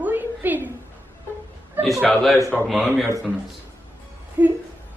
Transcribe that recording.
İnşallah eşofmanım yırtılmaz.